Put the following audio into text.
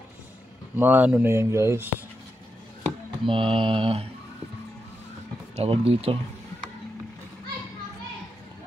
Maano na yan guys. Tawag dito.